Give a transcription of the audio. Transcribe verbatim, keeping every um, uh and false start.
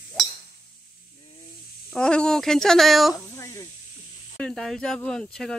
어이구, 괜찮아요. 날 잡은 제가.